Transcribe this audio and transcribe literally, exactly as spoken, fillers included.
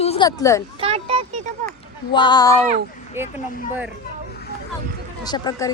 Shoes घातलं. वाव, एक number. अशा प्रकारे.